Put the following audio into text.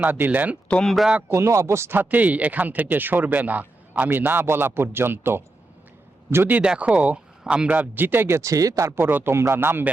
দিলেন, তোমরা কোনো অবস্থাতেই এখান থেকে সরবে না আমি না বলা পর্যন্ত। যদি দেখো আমরা জিতে গেছি তারপরও তোমরা নামবে।